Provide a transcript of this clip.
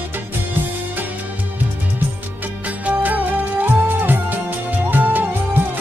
(no speech)